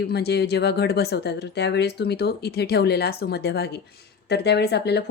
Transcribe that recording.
म्हणजे जेव्हा घट बसवतात तर त्यावेळेस तुम्ही तो इथे ठेवलेला असतो मध्यभागी, तर त्यावेळेस आपल्याला.